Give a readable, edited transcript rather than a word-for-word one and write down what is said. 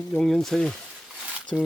용연사의.